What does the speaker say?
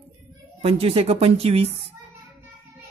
25 एक 25.